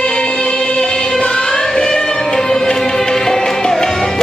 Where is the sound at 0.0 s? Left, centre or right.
Left.